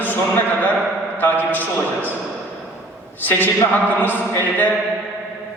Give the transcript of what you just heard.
Sonuna kadar takipçisi olacağız. Seçilme hakkımız elde.